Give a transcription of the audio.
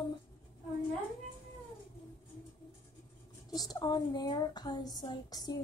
Just on there, cause like seriously.